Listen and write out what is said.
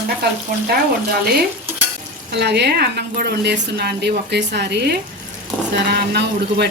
కలుపుకుంటా వండాలి. అలాగే అన్నం కూడా వండేస్తున్నా అండి ఒకేసారి. సరే, అన్నం ఉడకబెట్టి.